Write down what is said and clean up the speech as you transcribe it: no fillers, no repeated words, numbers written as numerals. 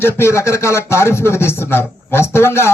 చెప్పి రకరకాల టారిఫ్లు విధిస్తున్నారు. వాస్తవంగా.